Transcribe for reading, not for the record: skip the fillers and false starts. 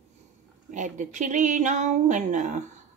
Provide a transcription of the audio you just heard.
Add the chili now and.